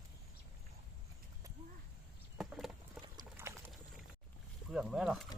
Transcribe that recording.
เพื่องไหมล่ะ